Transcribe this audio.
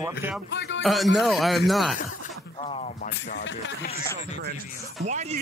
Webcam? No, I have not. Oh my god, dude. This is so cringe. Why do you